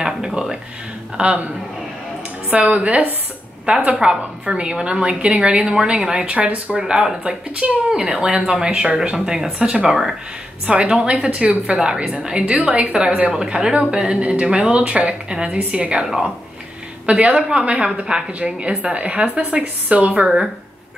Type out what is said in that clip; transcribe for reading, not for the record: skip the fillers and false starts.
Happen to clothing. So that's a problem for me when I'm like getting ready in the morning and I try to squirt it out and it's like pa-ching and it lands on my shirt or something. That's such a bummer. So I don't like the tube for that reason. I do like that I was able to cut it open and do my little trick, and as you see, I got it all. But the other problem I have with the packaging is that it has this like silver